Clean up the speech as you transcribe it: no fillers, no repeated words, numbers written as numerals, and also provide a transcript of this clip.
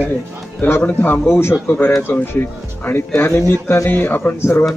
आहे त्याला आपण थांबवू शकतो बऱ्याच अंशी. आणि त्यानिमित्ताने आपण सर्वांनी.